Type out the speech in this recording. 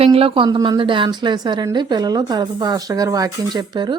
లో కొంతమంది డాన్స్లు వేసారండి పిల్లలు. తర్వాత పాస్టర్ గారు వాక్యం చెప్పారు.